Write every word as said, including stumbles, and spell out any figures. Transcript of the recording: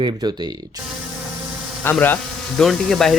ভিডিওতে। আমরা ড্রোনটিকে বাইরে।